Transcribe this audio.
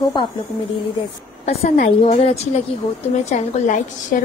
Hope आप लोग को मेरी रेसिपी पसंद आई हो। अगर अच्छी लगी हो तो मेरे चैनल को लाइक, शेयर।